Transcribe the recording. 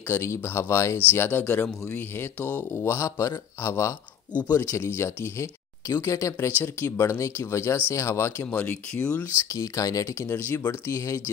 करीब हवाएं ज़्यादा गर्म हुई है तो वहाँ पर हवा ऊपर चली जाती है, क्योंकि टेम्परेचर की बढ़ने की वजह से हवा के मॉलिक्यूल्स की काइनेटिक एनर्जी बढ़ती है।